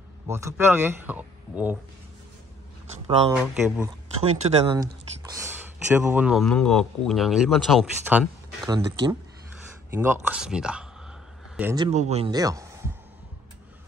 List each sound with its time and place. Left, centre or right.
0.3 s speech: centre
3.3 s speech: centre
4.4 s speech: centre
5.3 s speech: centre